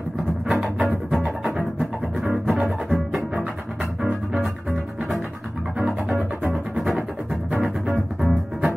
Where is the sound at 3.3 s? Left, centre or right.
Centre.